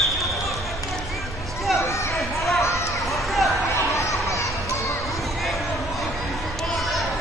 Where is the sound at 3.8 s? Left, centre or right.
Left.